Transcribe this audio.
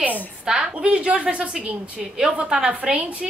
Tá? O vídeo de hoje vai ser o seguinte: eu vou estar na frente.